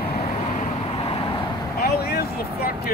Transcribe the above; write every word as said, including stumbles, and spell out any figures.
All it is is a fucking.